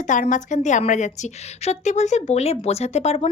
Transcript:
তার মাঝখান দিয়ে আমরা যাচ্ছি। সত্যি বলতে বলে বোঝাতে পারবো না।